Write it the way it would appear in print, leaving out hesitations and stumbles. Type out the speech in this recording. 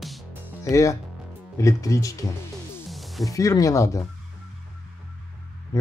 Электрички. Эфир мне надо.